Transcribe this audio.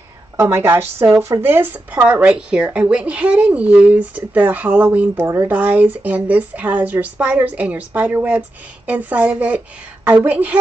Oh my gosh, so for this part right here, I went ahead and used the Halloween border dies, and this has your spiders and your spider webs inside of it. I went ahead